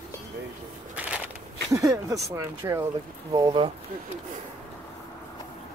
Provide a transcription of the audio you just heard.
The slime trail of the Volvo.